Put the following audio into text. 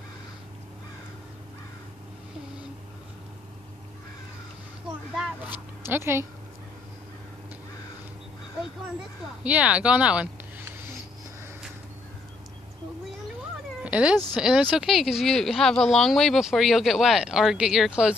Okay. Go on that rock. Okay. Wait, go on this rock. Yeah, go on that one. Totally underwater. It is, and it's okay because you have a long way before you'll get wet or get your clothes.